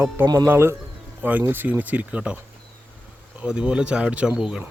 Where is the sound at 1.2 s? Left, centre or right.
Right.